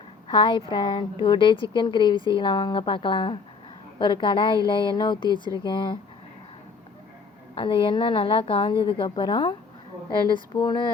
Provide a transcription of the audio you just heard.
Hi friend, today chicken gravy செய்யலாம், வாங்க பார்க்கலாம். ஒரு கடாயில் எண்ணெய் ஊற்றி வச்சுருக்கேன். அந்த எண்ணெய் நல்லா காஞ்சதுக்கப்புறம் 2 ஸ்பூனு.